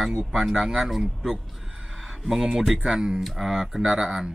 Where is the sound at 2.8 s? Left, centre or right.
Centre.